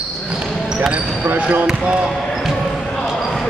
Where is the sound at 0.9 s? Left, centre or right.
Right.